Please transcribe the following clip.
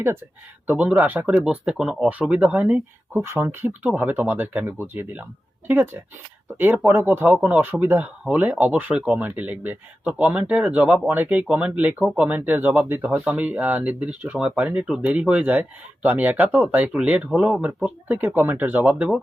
ঠিক আছে? তো বন্ধুরা, আশা করি বুঝতে কোনো অসুবিধা হয়নি, খুব সংক্ষিপ্তভাবে তোমাদেরকে আমি বুঝিয়ে দিলাম। ঠিক আছে? তো এরপরে কোথাও কোনো অসুবিধা হলে অবশ্যই কমেন্টে লিখবে। তো কমেন্টের জবাব অনেকেই কমেন্ট লেখো, কমেন্টের জবাব দিতে হয়তো আমি নির্দিষ্ট সময় পারিনি, একটু দেরি হয়ে যায়, তো আমি একা তো তাই একটু লেট হলেও আমি প্রত্যেকের কমেন্টের জবাব দেবো।